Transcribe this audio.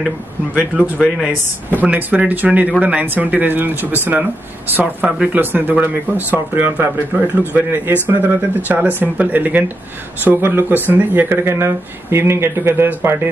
It looks very nice. ఇప్పుడు next variety చూడండి, ఇది కూడా 970 రేంజ్ లో చూపిస్తున్నాను. సాఫ్ట్ ఫ్యాబ్రిక్ లో వస్తుంది ఇది కూడా మీకు, soft rayon fabric లో. It looks very nice. వేసుకున్న తర్వాత అయితే చాలా simple, elegant, super look వస్తుంది. ఎక్కడికైనా evening get togethers, parties.